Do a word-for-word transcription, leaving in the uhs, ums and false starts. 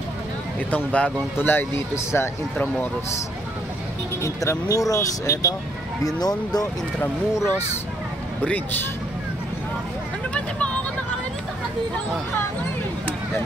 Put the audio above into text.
Itong bagong tulay dito sa Intramuros. Intramuros, ito, Binondo Intramuros Bridge. Ano ba di ba ako nakaredy sa kanila? Ah. Yan.